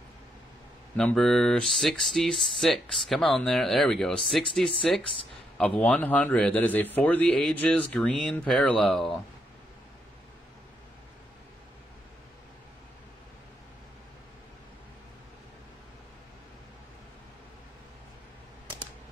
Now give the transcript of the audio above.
Number 66. Come on there. There we go. 66 of 100. That is a For the Ages green parallel.